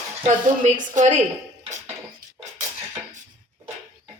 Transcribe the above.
બધું મિક્સ કરી.